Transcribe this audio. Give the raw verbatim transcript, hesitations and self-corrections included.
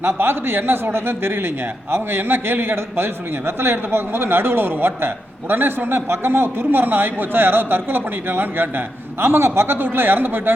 நான் பார்த்துட்டு என்ன சொல்கிறதுன்னு தெரியலைங்க. அவங்க என்ன கேள்வி கேட்டதுக்கு பதில் சொல்லுங்க. வெத்தலை எடுத்து பார்க்கும்போது நடுவில் ஒரு ஓட்டை. உடனே சொன்னேன், பக்கமாக துர்மரணம் ஆகி போச்சா, யாராவது தற்கொலை பண்ணிட்டாங்களான்னு கேட்டேன். ஆமாங்க, பக்கத்து வீட்டில் இறந்து போயிட்டான்னு.